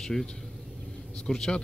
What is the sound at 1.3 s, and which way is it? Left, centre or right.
Speech, centre.